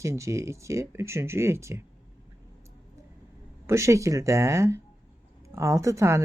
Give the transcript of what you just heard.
İkinciyi 2, üçüncüyü 2. Bu şekilde 6 tane.